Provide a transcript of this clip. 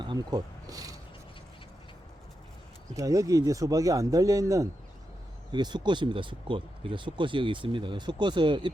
암컷. 자, 여기 이제 수박이 안 달려 있는 이게 수꽃입니다. 수꽃. 이게 수꽃이 여기 있습니다. 수꽃을